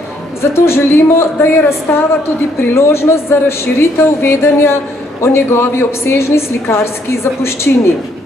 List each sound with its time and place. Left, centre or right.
0.4 s a woman's voice: left
1.9 s a woman's voice: left
2.7 s a woman's voice: left